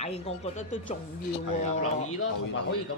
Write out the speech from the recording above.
我覺得都重要喎。留意咯，同埋可以咁。